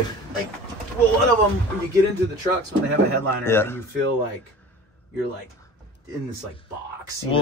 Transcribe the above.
Like, well, one of them, you get into the trucks when they have a headliner and you feel like you're like in this like box. You know?